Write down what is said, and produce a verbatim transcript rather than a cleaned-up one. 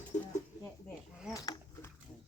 แกะแบบมาแล้ว